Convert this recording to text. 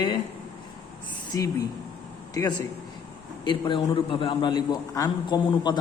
CB, ঠিক আছে। এরপরে অনুরূপভাবে আমরা লিখব আনকমন উপাদান।